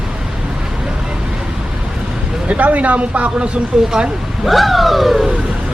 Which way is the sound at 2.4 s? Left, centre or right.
Right.